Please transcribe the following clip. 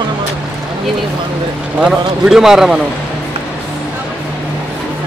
मानो वीडियो मार रहा मानो।